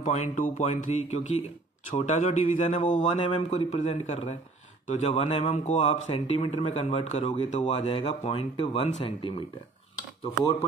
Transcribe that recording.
0.2, 0.3, क्योंकि छोटा जो डिवीज़न है वो 1 mm को रिप्रेजेंट कर रहा है। तो जब 1 mm को आप सेंटीमीटर में कन्वर्ट करोगे तो वो आ जाएगा 0.1 सेंटीमीटर। तो 4.